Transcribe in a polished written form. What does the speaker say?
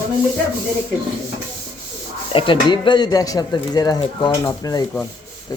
একটা ডিব্বা যদি এক সপ্তাহ ভিজে রাখে, কন আপনারাই কন। তো।